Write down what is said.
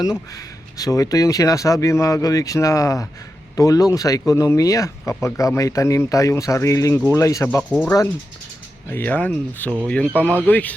Ano. So ito yung sinasabi, mga gawiks, na tulong sa ekonomiya kapag ka may tanim tayong sariling gulay sa bakuran. Ayan. So yun pa, mga gawiks.